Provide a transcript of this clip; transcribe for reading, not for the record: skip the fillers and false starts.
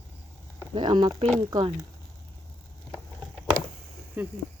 เลยเอามาปิ้งก่อน